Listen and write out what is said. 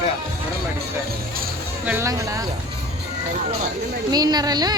വെള്ളങ്ങളാ, mineral.